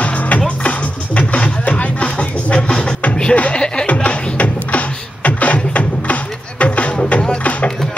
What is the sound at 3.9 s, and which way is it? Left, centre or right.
Beatboxing, left.